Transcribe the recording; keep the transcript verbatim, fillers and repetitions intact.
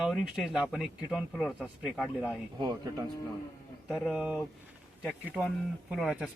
Flowering स्टेजला आपण एक किटॉन फ्लोरचा स्प्रे काढलेला आहे. हो, किटॉन फ्लोर. तर अ, त्या किटॉन फ्लोराच्या.